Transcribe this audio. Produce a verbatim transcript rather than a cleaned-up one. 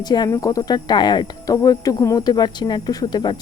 যে আমি কতটা টায়ার্ড, তবুও একটু ঘুমোতে পারছি না, একটু শুতে পারছি।